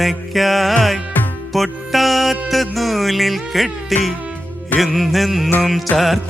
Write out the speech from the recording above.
ക്കായി പൊട്ടാത്ത നൂലിൽ കെട്ടി എന്നെന്നും ചാർത്തി.